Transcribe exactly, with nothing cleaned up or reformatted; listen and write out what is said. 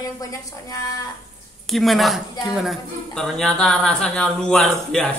Banyak-banyak soalnya. Gimana? Gimana? Ternyata rasanya luar biasa.